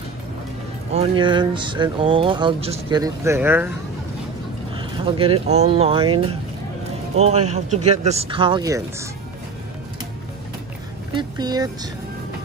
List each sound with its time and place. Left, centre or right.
0.9 s speech: centre
4.7 s speech: centre
7.4 s speech: right
11.1 s speech: centre